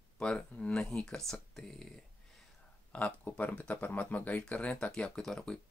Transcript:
पर नहीं कर सकते। आपको परमपिता परमात्मा गाइड कर रहे हैं ताकि आपके द्वारा कोई।